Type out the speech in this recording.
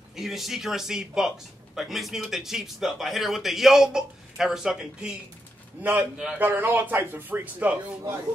Even she can receive bucks. Like, mix me with the cheap stuff. I hit her with the yo, have her sucking pee, nut, got her in all types of freak stuff.